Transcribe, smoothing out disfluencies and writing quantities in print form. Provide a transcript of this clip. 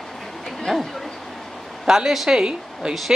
হ্যাঁ, তাহলে সেই।